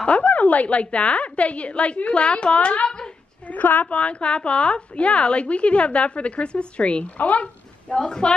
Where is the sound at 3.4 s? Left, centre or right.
Left.